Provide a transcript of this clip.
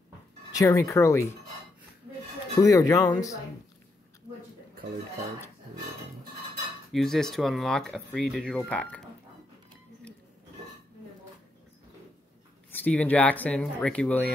Jeremy Kerley. Julio Jones. Colored card. Julio Jones. Use this to unlock a free digital pack. Steven Jackson, Ricky Williams.